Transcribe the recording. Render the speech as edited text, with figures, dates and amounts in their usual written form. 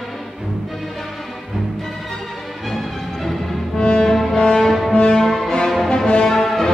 (no speech)